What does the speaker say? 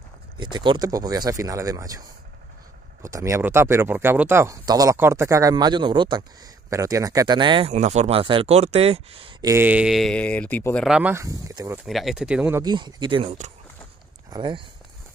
Este corte pues podría ser finales de mayo. Pues también ha brotado, pero ¿por qué ha brotado? Todos los cortes que hagas en mayo no brotan, pero tienes que tener una forma de hacer el corte, el tipo de rama que te brote. Mira, este tiene uno aquí y aquí tiene otro. A ver.